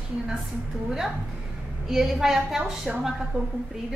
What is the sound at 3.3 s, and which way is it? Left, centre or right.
Speech, right.